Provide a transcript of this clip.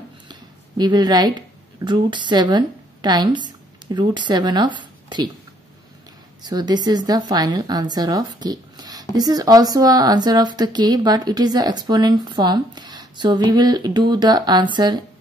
We will write root 7 times root 7 of 3. So this is the final answer of k. This is also an answer of the k, but it is an exponent form. So we will do the answer.